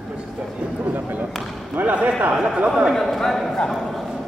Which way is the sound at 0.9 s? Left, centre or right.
Right.